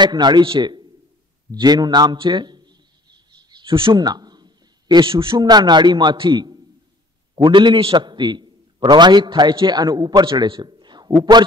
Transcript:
એક નાડી છે જેનું નામ છે સુષુમ્ના. એ સુષુમ્ના નાડીમાંથી કુંડલીની શક્તિ પ્રવાહિત થાય છે અને ઉપર ચડે છે. ઉપર.